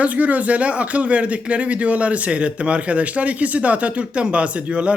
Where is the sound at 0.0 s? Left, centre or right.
Right.